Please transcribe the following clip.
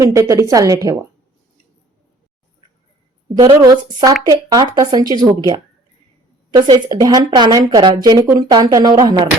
मिनिटे तरी चालणे ठेवा. दररोज 7 ते 8 तासांची झोप घ्या. तसेच ध्यान, प्राणायाम करा, जेणेकरून ताणतणाव राहणार नाही.